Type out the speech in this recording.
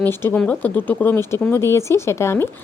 মিষ্টি কুমড়ো। তো দু টুকরো মিষ্টি কুমড়ো দিয়েছি, সেটা আমি